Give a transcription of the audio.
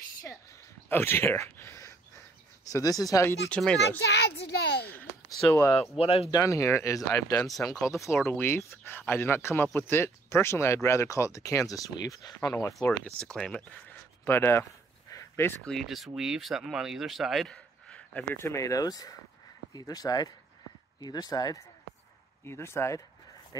Oh dear. So this is how you do tomatoes. My dad's name. So what I've done here is I've done something called the Florida weave. I did not come up with it. Personally, I'd rather call it the Kansas weave. I don't know why Florida gets to claim it. But basically, you just weave something on either side of your tomatoes. Either side, either side, either side.